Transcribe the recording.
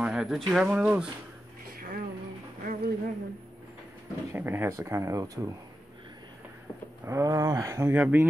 Hat. Did you have one of those? I don't know. I don't really have one. Champion hats are kind of ill too. We got Beanie.